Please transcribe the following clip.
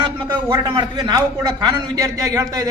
ಕಾನೂನಾತ್ಮಕ ಹೋರಾಟ ಮಾಡ್ತೀವಿ. ನಾವು ಕೂಡ ಕಾನೂನು ವಿದ್ಯಾರ್ಥಿಯಾಗಿ ಹೇಳ್ತಾ ಇದ್ದೇವೆ.